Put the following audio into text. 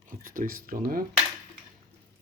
Od tej strony.